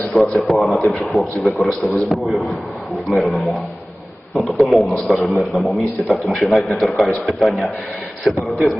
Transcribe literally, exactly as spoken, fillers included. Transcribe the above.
Ситуація погана тим, що хлопці використали зброю в мирному, ну, то умовно скажемо, мирному місті, так, тому що я навіть не торкаюсь питання сепаратизму.